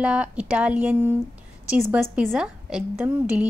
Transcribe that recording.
Italian cheese burst pizza એકદમ.